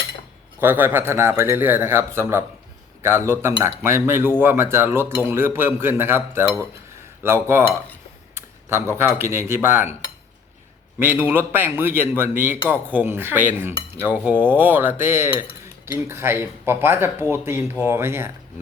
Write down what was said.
ค่อยๆพัฒนาไปเรื่อยๆนะครับสำหรับการลดน้ำหนักไม่รู้ว่ามันจะลดลงหรือเพิ่มขึ้นนะครับ แต่ เราก็ ทำกับข้าวกินเองที่บ้าน เมนูลดแป้งมื้อเย็นวันนี้ก็คงเป็น โอ้โหลาเต้กินไข่ป๊าป๊าจะโปรตีนพอไหมเนี่ย